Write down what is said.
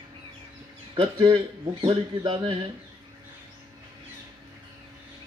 कच्चे मूंगफली के दाने हैं।